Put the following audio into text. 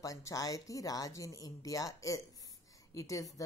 Panchayati Raj in India is? It is the